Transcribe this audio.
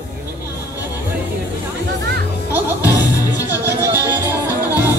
好，呢個歌。